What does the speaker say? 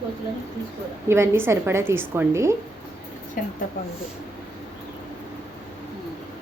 ఇవన్నీ సరిపడా తీసుకోండి. చింతపండు.